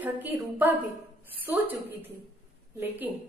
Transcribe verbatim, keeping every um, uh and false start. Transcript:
थकी रूपा भी सो चुकी थी, लेकिन।